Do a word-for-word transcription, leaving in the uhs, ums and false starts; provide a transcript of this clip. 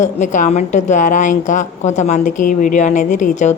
మీ comment ద్వారా ఇంకా కొంతమందికి ఈ వీడియో అనేది రీచ్ అవుతుంది.